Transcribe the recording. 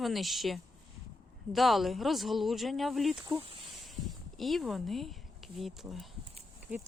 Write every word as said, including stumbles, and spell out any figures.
Вони ще дали розгалудження влітку, і вони квітли.